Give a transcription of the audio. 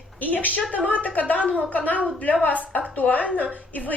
І якщо тематика даного каналу для вас актуальна і ви